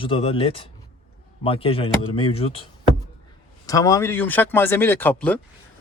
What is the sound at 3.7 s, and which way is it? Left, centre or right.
Speech, centre.